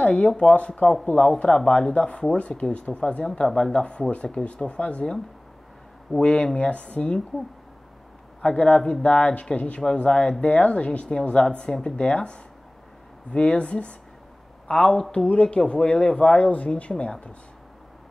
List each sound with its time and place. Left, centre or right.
0.0 s speech: left
0.3 s speech: centre
0.6 s speech: left
1.2 s speech: centre
4.1 s speech: left
6.1 s speech: centre
8.4 s speech: left
14.8 s speech: centre
15.2 s speech: left